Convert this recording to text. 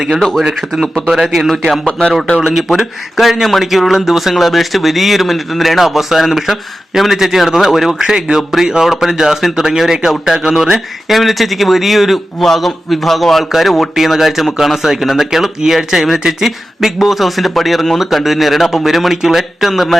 1,31,854 വോട്ടുള്ളെങ്കിൽ പോലും കഴിഞ്ഞ മണിക്കൂറുകളും ദിവസങ്ങളെ അപേക്ഷിച്ച് വലിയൊരു മുന്നേറ്റം തന്നെയാണ് അവസാന നിമിഷം യമുന ചേച്ചി നടത്തുന്നത്. ഒരുപക്ഷെ ഗബ്രി അതോടൊപ്പം ജാസ്മിൻ തുടങ്ങിയവരെയൊക്കെ ഔട്ടാക്കുമെന്ന് പറഞ്ഞ് യമുന ചേച്ചിക്ക് വലിയൊരു വിഭാഗം ആൾക്കാർ വോട്ട് ചെയ്യുന്ന കാഴ്ച നമുക്ക് കാണാൻ സാധിക്കുന്നുണ്ട്. എന്തൊക്കെയാണ് ഈ ആഴ്ച യമുന ചേച്ചി ബിഗ് ബോസ് ഹൗസിന്റെ പടിയിറങ്ങുമെന്ന് കണ്ടു തന്നെ അറിയണം. അപ്പം വരും മണിക്കൂറിൽ ഏറ്റവും നിർണായക.